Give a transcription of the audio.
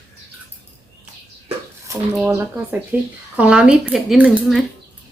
ผงนัวแล้วก็ใส่พริก ของเรานี่เผ็ดนิดหนึ่งใช่ไหม